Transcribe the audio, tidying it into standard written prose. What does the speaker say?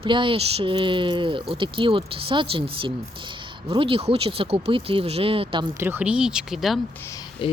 Купляєш отакі от саджанці, вроді хочеться купити вже там трьохрічки, да?